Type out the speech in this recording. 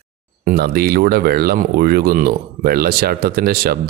നദിയിലൂടെ വെള്ളം ഒഴുകുന്നു. വെള്ളച്ചാട്ടത്തിന്റെ ശബ്ദം.